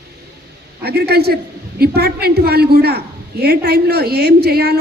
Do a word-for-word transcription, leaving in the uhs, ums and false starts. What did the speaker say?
Agriculture department వాళ్ళు కూడా ఏ టైంలో ఏం చేయాలో.